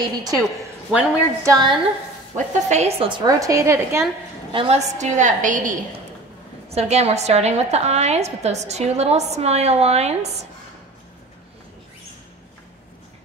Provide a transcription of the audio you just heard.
Baby too. When we're done with the face, let's rotate it again and let's do that baby. So again, we're starting with the eyes with those two little smile lines.